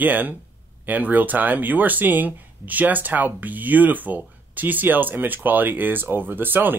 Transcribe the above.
Again, in real time, you are seeing just how beautiful TCL's image quality is over the Sony.